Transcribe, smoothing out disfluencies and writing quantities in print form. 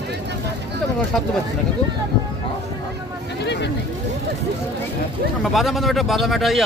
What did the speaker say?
এটা কোনো স্বাদ পাচ্ছি না কাকু। আমরা বাদাম বাদাম একটা ইয়ে।